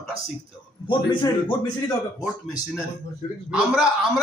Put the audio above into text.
শিখতে হবে। Vote machinery দরকার। ভোট মেশিনারি আমরা।